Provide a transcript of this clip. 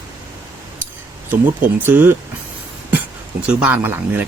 สมมุติผมซื้อบ้านมาหลังนึงเลย